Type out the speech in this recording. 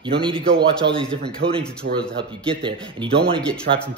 You don't need to go watch all these different coding tutorials to help you get there, and you don't want to get trapped into